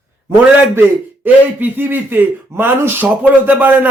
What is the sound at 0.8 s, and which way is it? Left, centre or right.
A man's voice, right.